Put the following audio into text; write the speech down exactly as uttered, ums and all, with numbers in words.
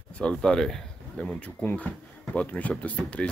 Salutare, suntem în Chukung, patru mii șapte sute treizeci.